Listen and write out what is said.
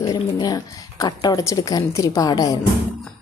വരുമ്പോൾ ഇങ്ങനെ കട്ട ഉടച്ചെടുക്കാൻ ഇത്തിരി പാടായിരുന്നു.